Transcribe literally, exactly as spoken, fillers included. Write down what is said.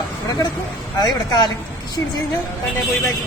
ഇവിടെ കിടക്കും. അത് ഇവിടെ കാല് ക്ഷീണിച്ച് കഴിഞ്ഞാൽ തന്നെ പോയി ബാക്കിൽ.